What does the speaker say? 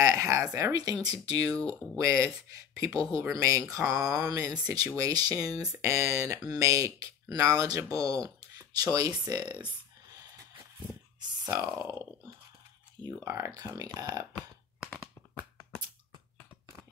Has everything to do with people who remain calm in situations and make knowledgeable choices. So you are coming up.